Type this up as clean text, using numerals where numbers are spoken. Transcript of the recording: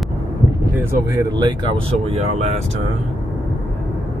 Here's over here the lake I was showing y'all last time.